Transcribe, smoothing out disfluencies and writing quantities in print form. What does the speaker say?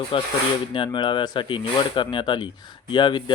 तालुकास्तरीय विज्ञान मेळाव्यासाठी निवड करण्यात आली. या.